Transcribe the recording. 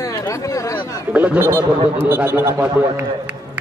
गलत जगह पर बॉल को लगा दिया वहाँ पर।